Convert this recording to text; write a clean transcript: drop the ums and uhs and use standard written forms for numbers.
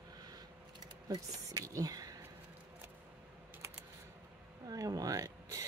Let's see. I want.